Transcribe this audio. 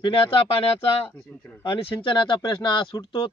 पिण्याचा पाण्याचा आणि सिंचनाचा प्रश्न हा सुटतो.